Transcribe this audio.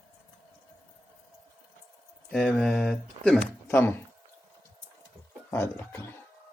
Evet, bitti mi? Tamam. Hadi bakalım.